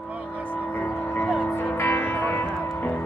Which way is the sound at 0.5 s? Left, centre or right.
Left.